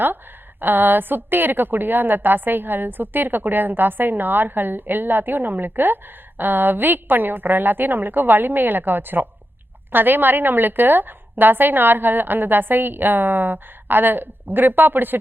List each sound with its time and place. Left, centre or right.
0.6 s a woman's voice: right